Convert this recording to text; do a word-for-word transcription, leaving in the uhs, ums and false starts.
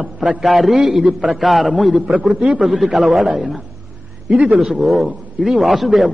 ప్రకారి, ఇది ప్రకారము, ఇది ప్రకృతి, ప్రకృతి కలవాడు ఆయన. ఇది తెలుసుకో. ఇది వాసుదేవ.